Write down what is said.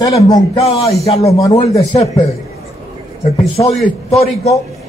Teles Moncada y Carlos Manuel de Céspedes. Episodio histórico.